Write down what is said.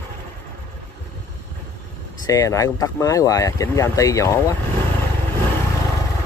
Xe nãy cũng tắt máy hoài à, chỉnh ra anti nhỏ quá.